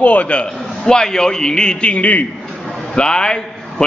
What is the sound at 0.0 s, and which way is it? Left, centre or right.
A man's voice, left.